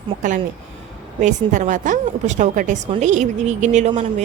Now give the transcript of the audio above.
ముక్కలన్నీ వేసిన తర్వాత ఇప్పుడు స్టవ్ కట్టేసుకోండి. ఈ గిన్నెలో మనం.